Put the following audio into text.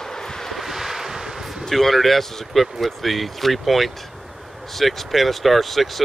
200S is equipped with the 3.6 Pentastar 6